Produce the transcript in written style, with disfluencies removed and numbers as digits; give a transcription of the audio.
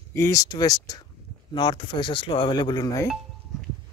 East, west, north ఫేసెస్లో available ఉన్నాయి.